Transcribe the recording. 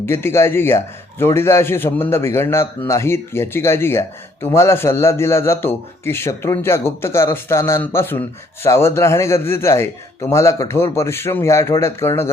योग्य ती काळजी घ्या. जोडीदाराशी संबंध बिघडणार नाहीत याची काळजी घ्या. तुम्हाला सल्ला दिला जातो की शत्रूंच्या गुप्त कारस्थानांपासून सावध राहणे गरजेचे आहे. तुम्हाला कठोर परिश्रम ह्या आठवड्यात करणं.